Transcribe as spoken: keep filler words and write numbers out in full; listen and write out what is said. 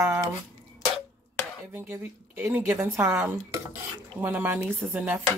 Um, at any given, any given time, one of my nieces and nephews.